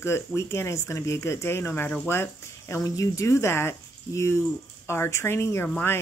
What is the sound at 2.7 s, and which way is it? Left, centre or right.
Speech, left.